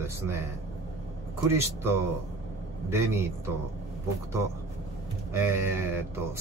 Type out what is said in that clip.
ですね、クリスとデニーと僕と、